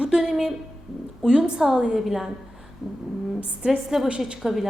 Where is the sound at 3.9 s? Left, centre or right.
Centre.